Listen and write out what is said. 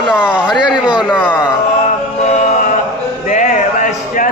Hari Hari ବୋଲ।